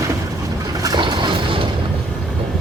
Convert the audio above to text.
(no speech)